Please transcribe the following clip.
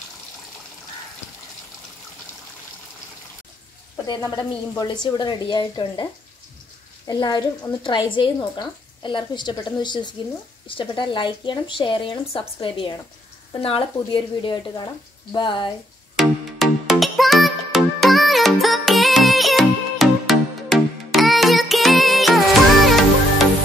അപ്പോൾ നമ്മുടെ മീൻ പൊള്ളിച്ച് ഇവിടെ റെഡിയായിട്ടുണ്ട്. എല്ലാവരും ഒന്ന് ട്രൈ ചെയ്ത് നോക്കണം. എല്ലാവർക്കും ഇഷ്ടപ്പെട്ടെന്ന് വിശ്വസിക്കുന്നു. ഇഷ്ടപ്പെട്ടാൽ ലൈക്ക് ചെയ്യണം, ഷെയർ ചെയ്യണം, സബ്സ്ക്രൈബ് ചെയ്യണം. അപ്പം നാളെ പുതിയൊരു വീഡിയോ ആയിട്ട് കാണാം. ബൈ.